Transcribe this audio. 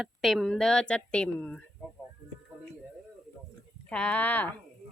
เต็มเด้อ จัดเต็ม ค่ะ